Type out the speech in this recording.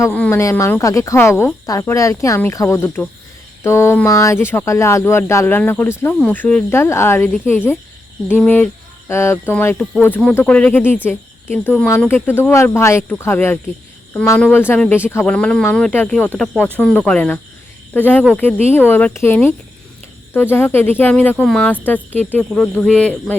মানে মানুকে আগে খাওয়াবো, তারপরে আর কি আমি খাবো দুটো। তো মা এই যে সকালে আলু আর ডাল রান্না করেছিল, মুসুরির ডাল, আর এদিকে এই যে ডিমের তোমার একটু পোচ মতো করে রেখে দিয়েছে, কিন্তু মানুকে একটু দেবো আর ভাই একটু খাবে আর কি। তো মানু বলছে আমি বেশি খাবো না, মানে মানু এটা আর কি অতটা পছন্দ করে না। তো যাই হোক ওকে দিই, ও এবার খেয়ে নিক। তো যাই হোক এদিকে আমি দেখো মাছ টাছ কেটে পুরো ধুয়ে।